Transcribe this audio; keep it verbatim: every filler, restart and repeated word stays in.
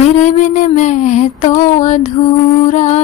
तेरे बिन मैं तो अधूरा।